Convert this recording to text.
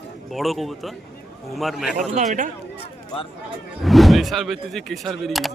বড় কবুতর, Homer mat. কত দাম এটা? প্রেসার বেড়েছে, কেসার বেরিয়ে গেছে।